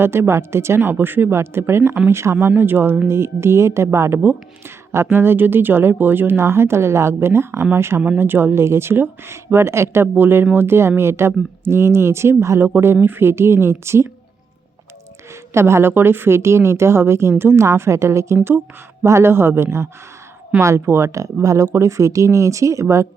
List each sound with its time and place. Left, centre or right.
0.0 s speech: right
4.2 s speech: right
15.5 s speech: right
17.7 s speech: right